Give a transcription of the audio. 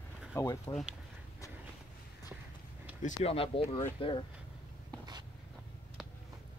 I'll wait for you. At least get on that boulder right there.